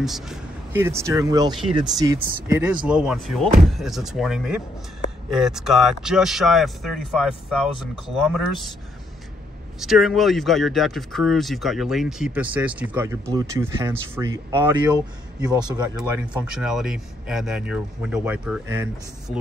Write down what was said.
Heated steering wheel, heated seats. It is low on fuel, as it's warning me. It's got just shy of 35,000 kilometers. Steering wheel, you've got your adaptive cruise, you've got your lane keep assist, you've got your Bluetooth hands-free audio, you've also got your lighting functionality, and then your window wiper and